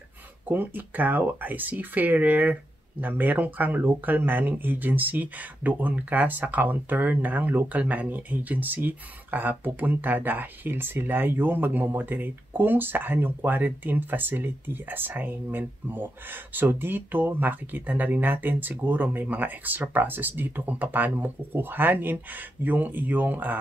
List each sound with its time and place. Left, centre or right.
0.5 s speech: right